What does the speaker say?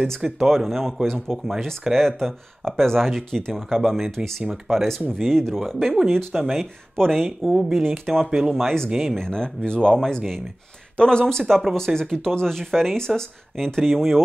De escritório, né? Uma coisa um pouco mais discreta, apesar de que tem um acabamento em cima que parece um vidro, é bem bonito também, porém o Beelink tem um apelo mais gamer, né? Visual mais gamer. Então nós vamos citar para vocês aqui todas as diferenças entre um e